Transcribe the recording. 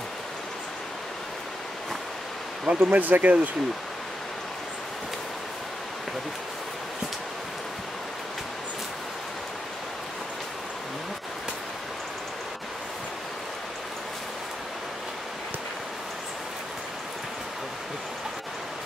Βάλ' το μέσα στη ζακέτα το σκυλί.